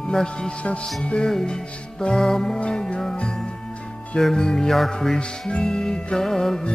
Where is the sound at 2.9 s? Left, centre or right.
Centre.